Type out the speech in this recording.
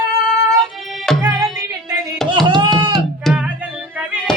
கலந்து விட்டது. ஓஹோ. காதல் கவிதை.